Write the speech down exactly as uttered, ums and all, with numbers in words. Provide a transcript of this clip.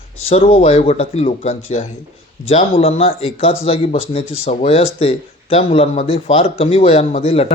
सर्व वयोगटातील लोकांची आहे. ज्या मुलांना एकाच जागी बसण्याची सवय असते, त्या मुलांमध्ये फार कमी वयांमध्ये.